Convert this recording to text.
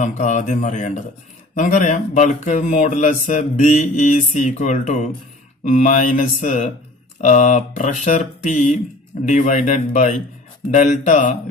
നമുക്ക് ആദ്യം അറിയേണ്ടത്. നമുക്കറിയാം bulk modulus B is equal to minus pressure P divided by delta.